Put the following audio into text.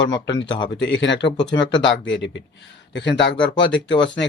মাপটা নিতে হবে। তো এখানে প্রথমে একটা দাগ দিয়ে দেবেন। এখানে দাগ দেওয়ার পর দেখতে পাচ্ছেন।